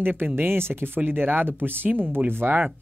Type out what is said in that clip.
Independência, que foi liderado por Simón Bolívar,